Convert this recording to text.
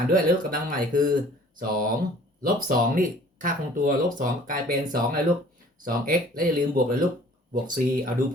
ด้วยแล้วกำลังใหม่คือ2ลบ2นี่ค่าคงตัวลบ2กลายเป็น2อะไรลูก 2x และอย่าลืมบวกเลยลูกบวก c เอาดู